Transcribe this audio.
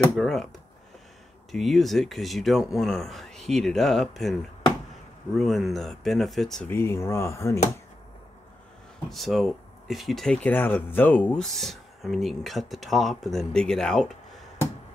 Sugar up to use it, because you don't want to heat it up and ruin the benefits of eating raw honey. So if you take it out of those, I mean, you can cut the top and then dig it out.